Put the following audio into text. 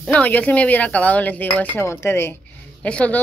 No, yo sí me hubiera acabado, les digo, ese bote de esos dos.